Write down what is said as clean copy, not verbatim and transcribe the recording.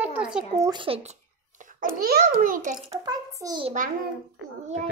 Кушать. А где мыточка? Спасибо.